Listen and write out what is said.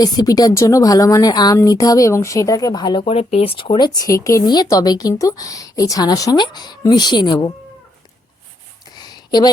রেসিপিটার জন্য ভালো মানের আম নিতে হবে এবং সেটাকে ভালো করে পেস্ট করে ছেঁকে নিয়ে তবে কিন্তু এই ছানার সঙ্গে মিশিয়ে নেব। এবার।